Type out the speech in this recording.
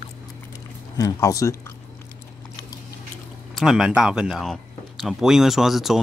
嗯，好吃，那也蛮大份的哦。啊，不过因为说它是粥。